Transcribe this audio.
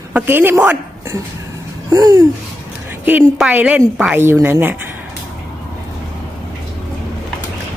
มากินให้หมด กินไปเล่นไปอยู่นั่นน่ะ